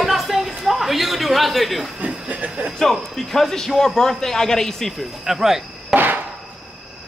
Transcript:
I'm not saying it's not. Well, you can do what I say do. So, because it's your birthday, I got to eat seafood. That's right.